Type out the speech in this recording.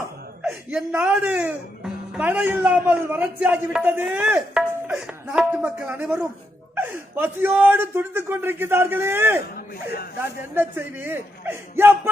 என் நாடு மழை இல்லாமல் வறட்சியாகி விட்டது. நாட்டு மக்கள் அனைவரும் பசியோடு துடித்துக் கொண்டிருக்கிறார்களே. நான் என்ன செய்வேன்?